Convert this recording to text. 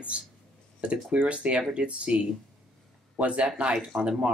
But the queerest they ever did see was that night on the